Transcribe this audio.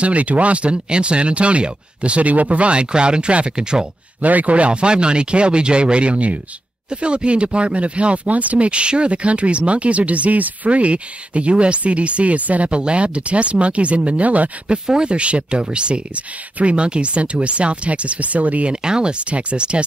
To Austin and San Antonio. The city will provide crowd and traffic control. Larry Cordell, 590 KLBJ Radio News. The Philippine Department of Health wants to make sure the country's monkeys are disease-free. The U.S. CDC has set up a lab to test monkeys in Manila before they're shipped overseas. 3 monkeys sent to a South Texas facility in Alice, Texas, tested